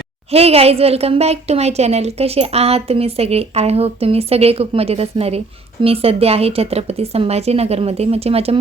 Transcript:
Hey guys, welcome back to my channel. कसे आहात तुम्ही सगळे? I hope तुम्ही सगळे खूप मजेत असणार आहे. मी सध्या आहे छत्रपती संभाजीनगरमध्ये, म्हणजे माझ्या.